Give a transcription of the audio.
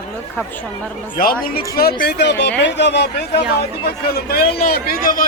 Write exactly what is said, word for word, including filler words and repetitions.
Kapşonlarımız var. Yağmurluklar bedava, bedava, bedava. Hadi bakalım bayanlar, bedava.